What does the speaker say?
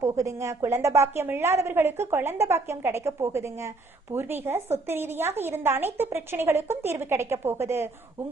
போகுதுங்க. குழந்தை பாக்கியம் இல்லாதவர்களுக்கு குழந்தை பாக்கியம் கிடைக்க போகுதுங்க. பூர்வீக சொத்து ரீதியாக இருந்த அனைத்து பிரச்சனைகளுக்கும் தீர்வு கிடைக்க போகுது.